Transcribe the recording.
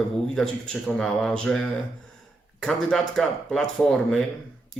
Widać ich przekonała, że kandydatka Platformy i